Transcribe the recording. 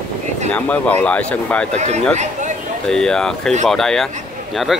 Nhã mới vào lại sân bay Tân Sơn Nhất. Thì khi vào đây á, Nhã rất